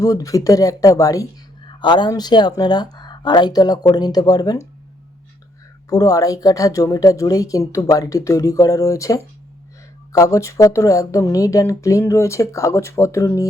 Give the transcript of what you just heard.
মজবুত ভিতের একটা বাড়ি, আরামসে আপনারা আড়াইতলা করে নিতে পারবেন। পুরো 2.5 কাঠা জমিটা জুড়েই কিন্তু বাড়িটি তৈরি করা রয়েছে। কাগজপত্র একদম neat and clean রয়েছে। কাগজপত্র নিয়ে।